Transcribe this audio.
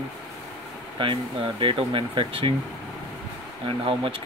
Time, date of manufacturing, and how much.